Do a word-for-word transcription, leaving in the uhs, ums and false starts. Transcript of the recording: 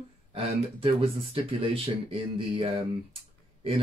Um, there was a stipulation in the um, in.